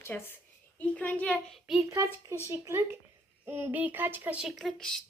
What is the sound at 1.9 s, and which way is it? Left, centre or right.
Speech, right.